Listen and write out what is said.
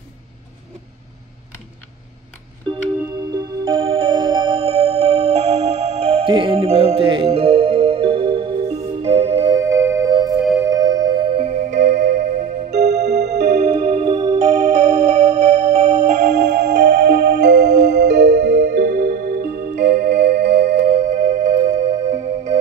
They're in the building.